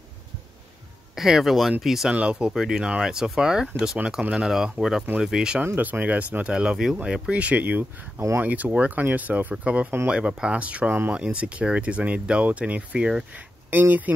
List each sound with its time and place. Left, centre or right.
1.1 s speech: centre
2.1 s speech: right
2.5 s speech: centre
4.2 s speech: right
4.5 s speech: centre
5.8 s speech: right
6.5 s speech: centre
13.7 s speech: right